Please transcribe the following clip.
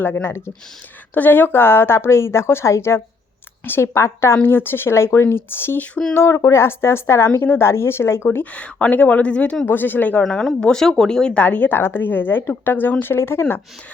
লাগে না আর কি। তো যাই হোক, তারপরে এই দেখো শাড়িটা, সেই পাটটা আমি হচ্ছে সেলাই করে নিচ্ছি সুন্দর করে আস্তে আস্তে। আর আমি কিন্তু দাঁড়িয়ে সেলাই করি। অনেকে বলো দিদিভাই তুমি বসে সেলাই করো না কেন? বসেও করি, ওই দাঁড়িয়ে তাড়াতাড়ি হয়ে যায়, টুকটাক যখন সেলাই থাকে না।